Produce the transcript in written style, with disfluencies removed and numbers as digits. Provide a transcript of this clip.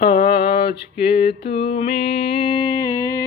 আজকে তুমি।